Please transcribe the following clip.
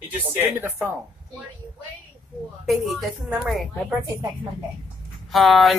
Well, give me the phone. What are you waiting for? Baby, just remember, my birthday's next Monday. Hi.